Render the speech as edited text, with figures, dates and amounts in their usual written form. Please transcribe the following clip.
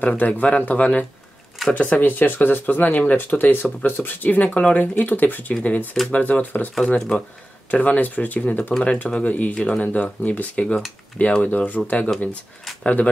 Naprawdę gwarantowany. Tylko czasami jest ciężko ze rozpoznaniem, lecz tutaj są po prostu przeciwne kolory i tutaj przeciwne, więc to jest bardzo łatwo rozpoznać, bo czerwony jest przeciwny do pomarańczowego i zielony do niebieskiego, biały do żółtego, więc naprawdę.